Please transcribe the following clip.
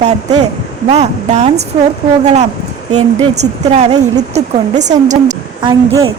பார்த்து, வா dance floor போகலாம் என்று சித்ராவை இழுத்து கொண்டு சென்றான். அங்கே.